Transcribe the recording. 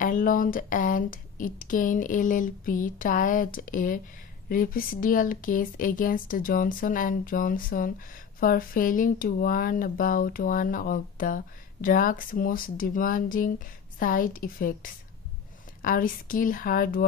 Arnold and Itkin LLP tried a represalia case against Johnson and Johnson for failing to warn about one of the drug's most demanding side effects. Our skill, hard.